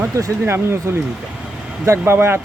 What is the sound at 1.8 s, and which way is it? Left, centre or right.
Speech, right.